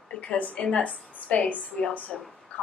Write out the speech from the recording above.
Because in that space we also